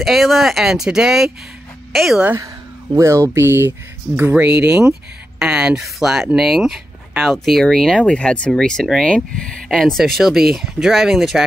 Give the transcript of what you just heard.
Aylah, and today Aylah will be grading and flattening out the arena. We've had some recent rain, and so she'll be driving the tractor.